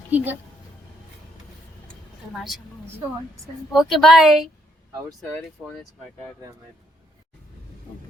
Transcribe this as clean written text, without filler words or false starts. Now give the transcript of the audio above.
ಹಿಂಗ. Okay, bye. ಅವ್ರ ಸರಿ ಫೋನ್ ಹಚ್ಚಿ ಮಾತಾಡ್ರಿ ಆಮೇಲೆ.